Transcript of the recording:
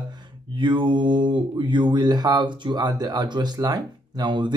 You will have to add the address line. Now